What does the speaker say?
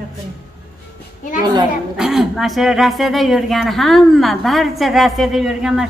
Mana shu Rossiyada yurgan hamma, barcha Rossiyada yurgan mana.